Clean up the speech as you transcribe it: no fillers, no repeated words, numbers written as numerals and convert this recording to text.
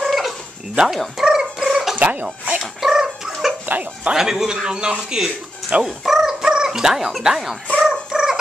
Damn. Damn. Damn. Damn. I be whipping them numbers kid. Oh. Damn. Damn.